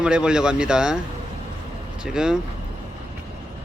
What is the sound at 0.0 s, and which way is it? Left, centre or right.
Speech, centre.